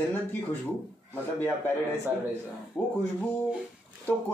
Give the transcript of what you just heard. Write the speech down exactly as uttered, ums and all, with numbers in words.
जन्नत की खुशबू, मतलब या पैराडाइज की, पैराडाइज, हाँ। वो खुशबू तो।